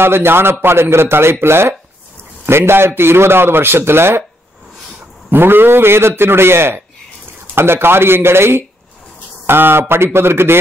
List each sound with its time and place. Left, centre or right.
0.0 s a man's voice: right
5.3 s a man's voice: right